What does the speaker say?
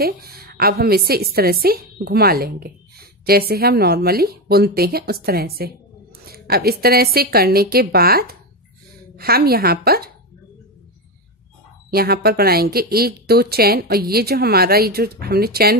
अब हम इसे इस तरह से घुमा लेंगे, जैसे हम नॉर्मली बुनते हैं उस तरह से। अब इस तरह से करने के बाद हम यहाँ पर बनाएंगे 1 2 चैन, और ये जो हमारा ये जो हमने चैन।